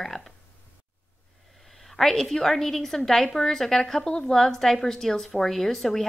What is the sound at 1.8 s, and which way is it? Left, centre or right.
Speech, centre.